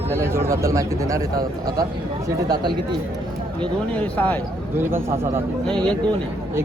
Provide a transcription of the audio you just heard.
आपल्याला या जोडबद्दल माहिती देणार आहेत आता. शेटी, दाताल किती? हे दोन्ही सहा आहे. दोन्ही पण सहा सहा दात. नाही, एक दोन आहे. एक.